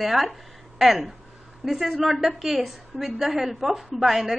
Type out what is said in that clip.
They are n. This is not the case with the help of binary.